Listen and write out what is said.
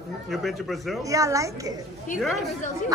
You've been to Brazil? Yeah, I like it. He's been to Brazil too.